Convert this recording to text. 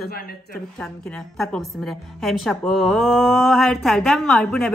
Zannettim. Tabii kendimkine takmamışsın bile. Hem şap. Oo, her telden var. Bu ne?